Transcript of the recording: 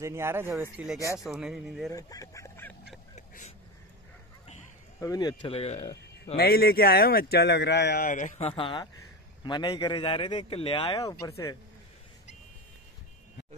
नहीं आ रहा, जबरदस्ती लेके आया, सोने भी नहीं दे रहे। अभी नहीं अच्छा लग रहा यार। मैं ही लेके आया हूँ, अच्छा लग रहा है यार। हाँ, मना ही करे जा रहे थे, एक तो ले आया ऊपर से।